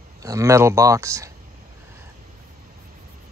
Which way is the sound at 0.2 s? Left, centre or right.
Centre.